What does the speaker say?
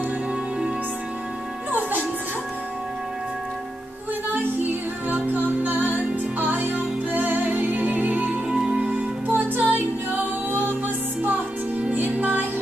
No offense. When I hear a command, I obey. But I know of a spot in my